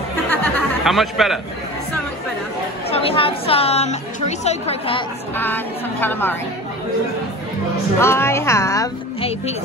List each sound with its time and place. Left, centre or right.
0.3 s a sound: centre
2.9 s a woman's voice: left
5.3 s speech: centre
8.0 s speech: centre